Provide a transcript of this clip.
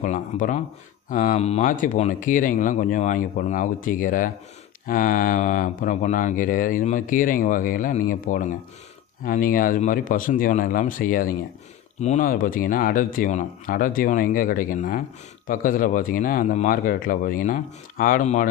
போடலாம். அப்புறம் மாற்றி போடணும். கீரைங்கெல்லாம் கொஞ்சம் வாங்கி போடுங்க. அகத்திக்கீரை, அப்புறம் பொன்னாங்கீரை, இது மாதிரி கீரைங்க வகைகளை நீங்கள் போடுங்க. நீங்கள் அது மாதிரி பசுந்தீவனம் இல்லாமல் செய்யாதீங்க. மூணாவது பார்த்திங்கன்னா அடர் தீவனம். அடர் தீவனம் எங்கே கிடைக்குன்னா பக்கத்தில் பார்த்திங்கன்னா அந்த மார்க்கெட்டில் பார்த்திங்கன்னா ஆடு மாடு.